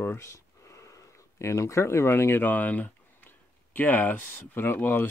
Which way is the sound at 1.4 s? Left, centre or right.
Left.